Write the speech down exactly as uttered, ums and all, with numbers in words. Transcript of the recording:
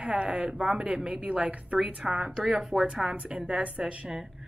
I had vomited maybe like three times, three or four times in that session.